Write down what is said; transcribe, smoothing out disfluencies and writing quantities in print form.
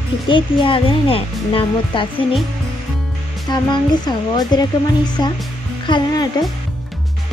හිතේ තියාගෙන නෑ. නමුත් අසනි තමන්ගේ සහෝදරකම නිසා කලනට.